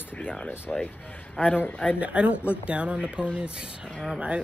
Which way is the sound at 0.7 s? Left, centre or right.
Centre.